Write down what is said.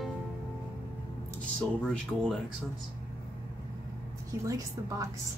Silverish gold accents. He likes the box.